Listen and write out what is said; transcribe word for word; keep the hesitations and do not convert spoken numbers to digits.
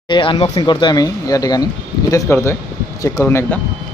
हे अनबॉक्सिंग करतोय आम्ही या ठिकाणी, इथेच करतोय, चेक करून एकदा.